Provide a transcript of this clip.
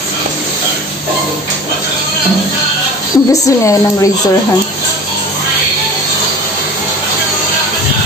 Gusto niya ng razor hand.